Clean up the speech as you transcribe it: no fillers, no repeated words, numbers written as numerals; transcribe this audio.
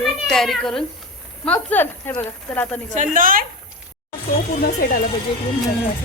तयारी करून मग चल. हे बघा, चला आता निघा. चंदन, तो पूर्ण सेट आला पाहिजे इकडून.